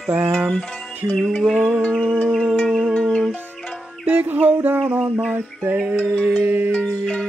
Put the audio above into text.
Spam to roast. Big hoedown on my face.